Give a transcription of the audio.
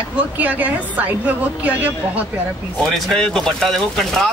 Work किया गया है, साइड में वर्क किया गया, बहुत प्यारा पीस। और इसका ये दुपट्टा देखो, कंट्रास्ट।